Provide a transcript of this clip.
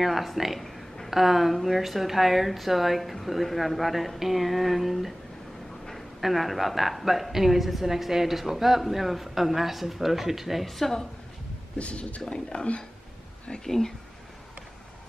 Last night. We were so tired, so I completely forgot about it, and I'm mad about that. But anyways, it's the next day. I just woke up. We have a massive photo shoot today, so this is what's going down. Hiking.